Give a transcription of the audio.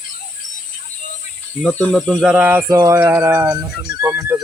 নতুন নতুন যারা আছো, এরা নতুন কমেন্টে।